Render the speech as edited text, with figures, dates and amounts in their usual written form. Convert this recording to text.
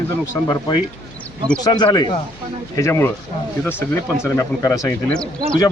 नुकसान भरपाई, नुकसान झालंय ह्याच्यामुळं तिथं सगळे पंचनामे आपण करायला सांगितले तुझ्या.